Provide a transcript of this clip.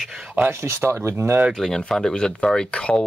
I actually started with Nurgling and found it was a very cold